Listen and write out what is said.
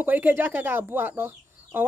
Nwekwa ike ji aka gị abụọ atọ.